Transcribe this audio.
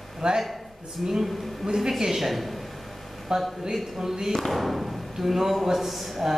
Write, this means modification, but read only to know what's.